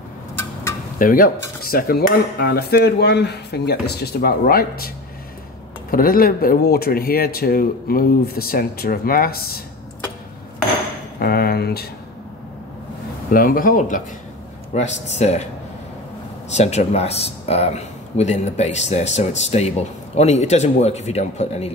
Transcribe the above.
There we go. Second one and a third one. If I can get this just about right. Put a little bit of water in here to move the center of mass. And lo and behold, look, rests there. Center of mass within the base there, so it's stable. Only it doesn't work if you don't put any